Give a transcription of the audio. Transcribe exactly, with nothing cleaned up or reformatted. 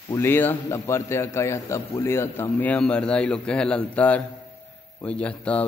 Pulida, la parte de acá ya está pulida también, ¿verdad? Y lo que es el altar, pues ya está.